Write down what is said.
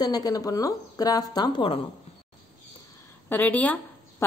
எனக்கு என்ன பண்ணணும்? கிராஃப் தான் போடணும். ரெடியா?